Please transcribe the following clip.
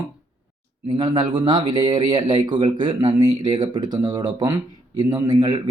നിങ്ങൾ നൽകുന്ന വിലയേറിയ ലൈക്കുകൾക്ക് നന്ദി രേഖപ്പെടുത്തുന്നതോടൊപ്പം ഇന്നും നിങ്ങൾ.